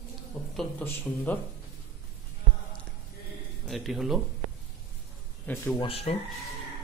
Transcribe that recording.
অত্যন্ত সুন্দর। এটি হলো একটি ওয়াশরুম।